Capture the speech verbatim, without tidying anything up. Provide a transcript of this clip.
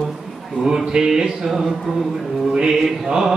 উঠে চকুলোৰে।